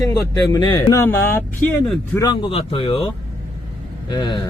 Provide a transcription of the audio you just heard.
것 때문에 그나마 피해는 덜한 것 같아요. 예.